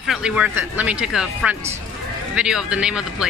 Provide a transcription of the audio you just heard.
Definitely worth it. Let me take a front video of the name of the place.